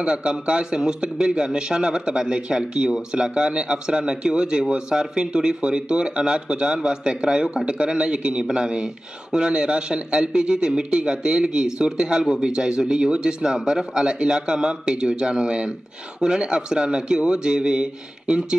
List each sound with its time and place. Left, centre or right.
0.0 s a man's voice: centre